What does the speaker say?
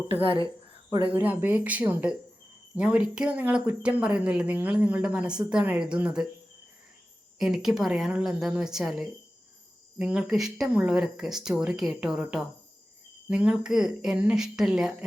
കൂട്ടുകാർ ഒരു അപേക്ഷയുണ്ട്. ഞാൻ ഒരിക്കലും നിങ്ങളെ കുറ്റം പറയുന്നില്ല. നിങ്ങൾ നിങ്ങളുടെ മനസ്സിലാണ് എഴുതുന്നത്. എനിക്ക് പറയാനുള്ളത് എന്താണെന്ന് വെച്ചാൽ, നിങ്ങൾക്ക് ഇഷ്ടമുള്ളവരൊക്കെ സ്റ്റോറി കേട്ടോളൂ കേട്ടോ. നിങ്ങൾക്ക് എന്നെ ഇഷ്ടമില്ല.